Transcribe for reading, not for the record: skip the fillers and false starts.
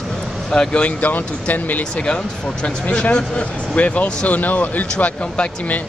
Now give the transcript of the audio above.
Going down to 10 milliseconds for transmission. We have also now ultra compact